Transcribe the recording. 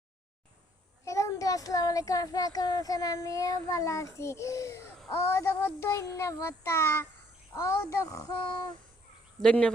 Hello বন্ধু, আসসালামু আলাইকুম। আপনারা কেমন আছেন? আমিও ভালো আছি। ও দেখো ধইন্যা পাতা, ও দেখো। ধইন্যা।